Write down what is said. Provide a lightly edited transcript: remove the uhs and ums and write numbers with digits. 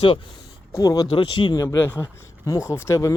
Все, курва, дрочильня, бля, муха в тебе.